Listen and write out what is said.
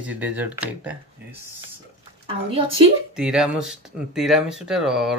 Dessert କେକ୍ଟା। ଆହୁରି ଅଛି। ତିରାମିସୁଟା।